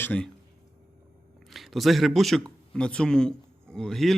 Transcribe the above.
То цей грибочок на цьому гелі.